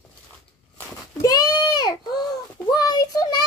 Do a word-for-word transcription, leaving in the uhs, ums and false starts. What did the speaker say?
There! Wow, it's so nice!